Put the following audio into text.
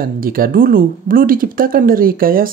Jika dulu Blue diciptakan dari rekayasa.